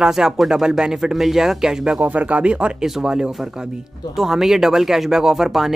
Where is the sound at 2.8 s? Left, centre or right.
Centre.